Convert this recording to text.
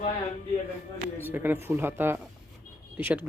সেখানে ফুল হাতা T shirt.